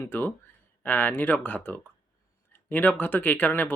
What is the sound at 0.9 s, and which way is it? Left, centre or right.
Speech, left.